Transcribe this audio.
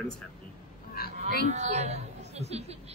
Happy. Thank you.